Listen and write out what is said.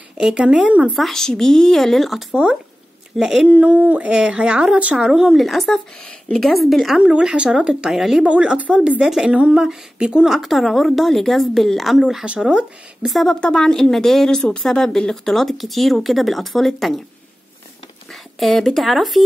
كمان ما انصحش بيه للأطفال لأنه هيعرض شعرهم للأسف لجذب الأمل والحشرات الطايره. ليه بقول الأطفال بالذات؟ لأن هم بيكونوا أكتر عرضه لجذب الأمل والحشرات بسبب طبعا المدارس وبسبب الاختلاط الكتير وكده بالأطفال التانية. بتعرفي.